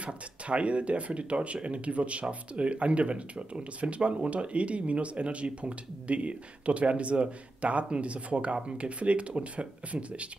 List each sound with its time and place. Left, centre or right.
0.0 s speech: right